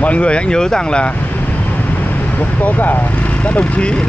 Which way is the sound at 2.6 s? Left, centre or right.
Left.